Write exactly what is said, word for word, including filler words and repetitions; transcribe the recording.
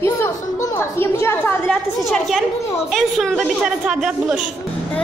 Yusuf Olsun, bu mu olsun, yapacağı tadilatı seçerken en sonunda bir tane tadilat bulur.